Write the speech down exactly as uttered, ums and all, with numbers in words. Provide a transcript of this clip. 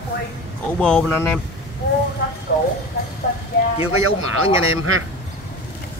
Cổ bô nè anh em. Chưa có dấu mở nha anh em ha.